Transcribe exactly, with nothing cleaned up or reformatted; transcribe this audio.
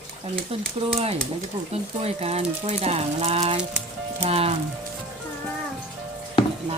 เรามีต้นกล้วย เราจะปลูกต้นกล้วยกัน กล้วยด่างลายพราง ค่ะ ล